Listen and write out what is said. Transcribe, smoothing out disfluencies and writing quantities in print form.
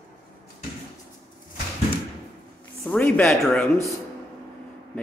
Three bedrooms.